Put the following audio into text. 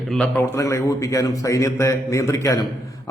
ഉള്ള പ്രവർത്തനങ്ങൾ ഏകോപിപ്പിക്കാനും സൈന്യത്തെ നിയന്ത്രിക്കാനും.